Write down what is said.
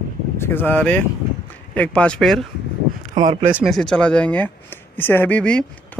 इसके सहारे एक पांच पैर हमारे प्लेस में से चला जाएंगे। इसे अभी भी।